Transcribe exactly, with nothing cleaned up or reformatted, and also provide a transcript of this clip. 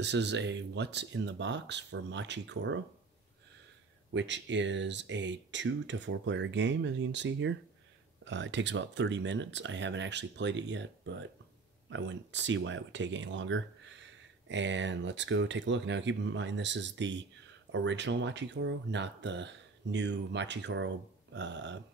This is a what's in the box for Machi Koro, which is a two to four player game, as you can see here. Uh, it takes about thirty minutes. I haven't actually played it yet, but I wouldn't see why it would take any longer. And let's go take a look. Now, keep in mind, this is the original Machi Koro, not the new Machi Koro uh,